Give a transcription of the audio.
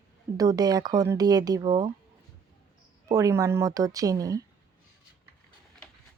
দুধে এখন দিয়ে দিব পরিমাণ মতো চিনি।